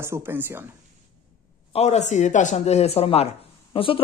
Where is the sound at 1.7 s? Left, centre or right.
Left.